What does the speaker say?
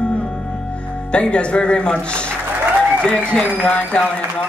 Thank you guys very, very much. Dan King, Ryan Callahan, Rob.